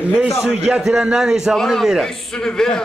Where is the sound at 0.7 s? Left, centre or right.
Centre.